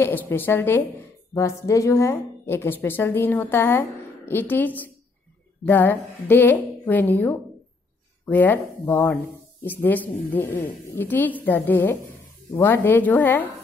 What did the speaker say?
Special day, birthday जो है एक स्पेशल दिन होता है। It is the day when you were born. इस देश, it is the day, वह डे जो है।